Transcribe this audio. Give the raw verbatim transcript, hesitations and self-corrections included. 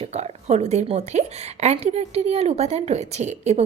হলুদের মধ্যে অ্যান্টিব্যাকটেরিয়াল উপাদান রয়েছে এবং।